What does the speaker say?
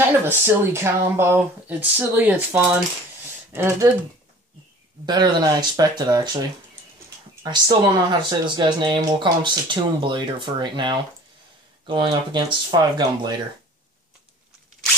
Kind of a silly combo. It's silly, it's fun, and it did better than I expected, actually. I still don't know how to say this guy's name. We'll call him Satomb Blader for right now. Going up against 5 Gun Blader.